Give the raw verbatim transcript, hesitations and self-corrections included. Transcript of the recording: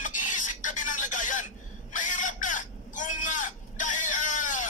Mag-iisip kami ng lagayan. Mahirap na kung uh, dahil uh,